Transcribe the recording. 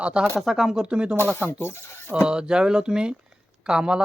आता हा कसा काम करतो मी तुम्हाला सांगतो. ज्यावेळेला तुम्ही कामाला.